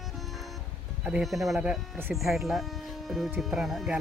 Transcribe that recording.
അദ്ദേഹത്തിന്റെ വളരെ പ്രസിദ്ധമായിട്ടുള്ള ഒരു ചിത്രമാണ്.